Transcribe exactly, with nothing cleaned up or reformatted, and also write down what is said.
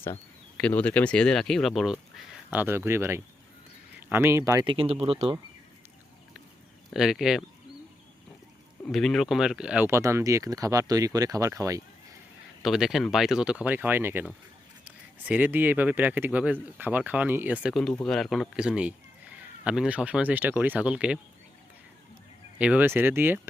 কিন্তু ওদেরকে আমি ছেড়ে দিয়ে রাখি, ওরা বড় আলাদাভাবে ঘুরে বেড়ায়। আমি বাড়িতে কিন্তু মূলত এদেরকে বিভিন্ন রকমের উপাদান দিয়ে কিন্তু খাবার তৈরি করে খাবার খাওয়াই। তবে দেখেন, বাড়িতে যত খাবারই খাওয়াই না কেন, ছেড়ে দিয়ে এইভাবে প্রাকৃতিকভাবে খাবার খাওয়ানি, এর চেয়ে কিন্তু উপকার আর কোনো কিছু নেই। আমি কিন্তু সবসময় চেষ্টা করি ছাগলকে এইভাবে ছেড়ে দিয়ে।